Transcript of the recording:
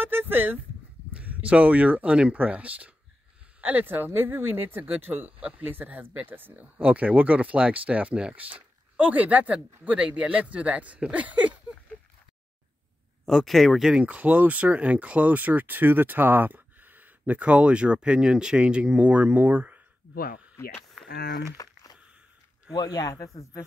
What this is. So you're unimpressed? A little. Maybe we need to go to a place that has better snow. Okay, we'll go to Flagstaff next. Okay, that's a good idea. Let's do that. Okay, we're getting closer and closer to the top. Nicole, is your opinion changing more and more? Well, yes. Well, yeah, this